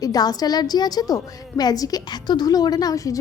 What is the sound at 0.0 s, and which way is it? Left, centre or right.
A woman's voice, left.